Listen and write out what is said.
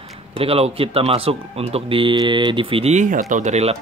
Jadi kalau kita masuk untuk di DVD atau dari